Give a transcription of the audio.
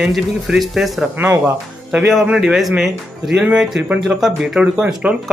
10 GB की free space रखना होगा, तभी आप अपने डिवाइस में Realme UI 3.0 का बीटा को इंस्टॉल।